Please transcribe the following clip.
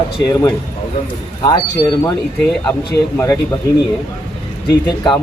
Chairman, हा chairman इथे आमची एक मराठी भगिनी आहे जी इथे काम.